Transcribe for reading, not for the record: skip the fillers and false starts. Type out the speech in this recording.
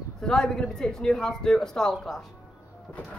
Today we're going to be teaching you how to do a Styles Clash.